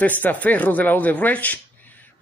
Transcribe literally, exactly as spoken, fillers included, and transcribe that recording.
Testaferro de la Odebrecht.